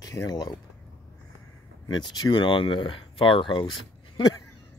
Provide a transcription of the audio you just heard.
Cantaloupe. And it's chewing on the fire hose.